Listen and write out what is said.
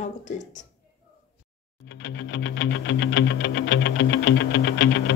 Något dit.